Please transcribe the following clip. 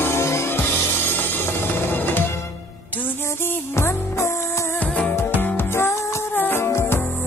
Dunia di mana arahnya?